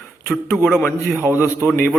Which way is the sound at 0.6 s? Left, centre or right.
Centre.